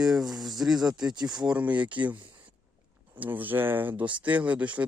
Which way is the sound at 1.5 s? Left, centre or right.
Right.